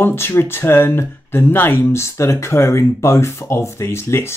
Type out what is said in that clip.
Want to return the names that occur in both of these lists.